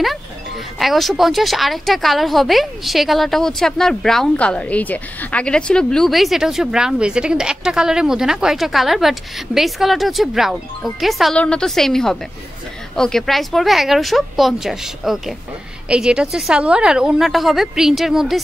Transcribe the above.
না 1150। আরেকটা কালার হবে, সেই কালারটা হচ্ছে আপনার ব্রাউন কালার। এই যে আগেটা ছিল ব্লু বেস, এটা হচ্ছে ব্রাউন বেস। এটা কিন্তু একটা কালারের মধ্যে না, কয়েকটা colour, but base কালারটা হচ্ছে ব্রাউন। ওকে, সালোয়ার তো সেমই হবে। ওকে, প্রাইস পড়বে 1150। ওকে, এই যে এটা হচ্ছে সালোয়ার, আর ওড়নাটা হবে প্রিন্টের মধ্যে।